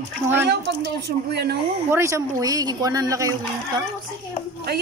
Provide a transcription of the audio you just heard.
Ayaw pag noon sumbuyan na. Waray sambuhi, gikuanan la kayo muta.